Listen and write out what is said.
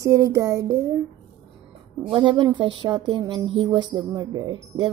See the guy there? What happened if I shot him and he was the murderer? That